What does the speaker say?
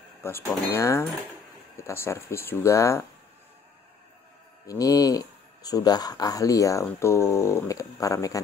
Baskomnya kita servis juga. Ini sudah ahli ya untuk para mekanik.